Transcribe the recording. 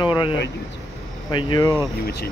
Вроде. Пойдете. Пойдет.